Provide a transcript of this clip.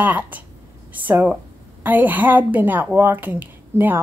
So I had been out walking. Now,